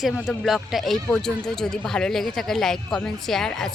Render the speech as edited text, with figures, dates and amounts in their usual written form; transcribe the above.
মতো ব্লগটা এই পর্যন্ত। যদি ভালো লেগে থাকে like, comment, share আর।